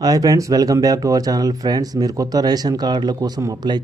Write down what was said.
Hi friends, welcome back to our channel. Friends, మీరు కొత్త ration కార్డుల కోసం అప్లై